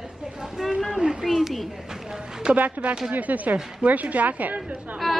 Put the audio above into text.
I don't know, I'm crazy. Go back to back with your sister. Where's your jacket?